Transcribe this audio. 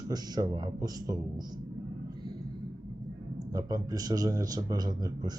Kościoła, apostołów. A pan pisze, że nie trzeba żadnych.